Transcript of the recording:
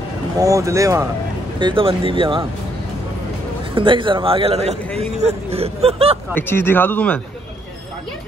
मौज ले वहाँ, फिर तो बंदी भी है वहाँ। देख शर्मा गया लड़का। एक चीज दिखा दूँ तुम्हें।